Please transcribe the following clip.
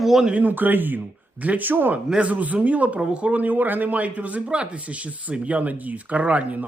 Вон він Україну. Для чого? Незрозуміло, правоохоронні органи мають розібратися ще з цим, я надіюсь, каральні.